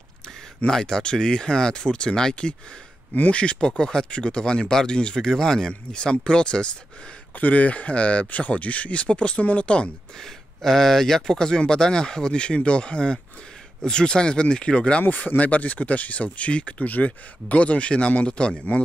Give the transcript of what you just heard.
Knighta, czyli twórcy Nike. Musisz pokochać przygotowanie bardziej niż wygrywanie. I sam proces, który przechodzisz, jest po prostu monotonny. Jak pokazują badania w odniesieniu do zrzucania zbędnych kilogramów, najbardziej skuteczni są ci, którzy godzą się na monotonię.